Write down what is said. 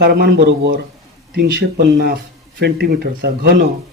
Karman बरोबर 350 सेंटीमीटरचा घन.